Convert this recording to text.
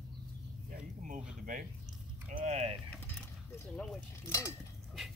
Yeah, you can move with the baby. All right. Doesn't know what she can do.